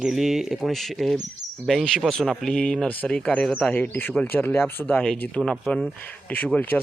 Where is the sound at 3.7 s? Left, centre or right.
Left.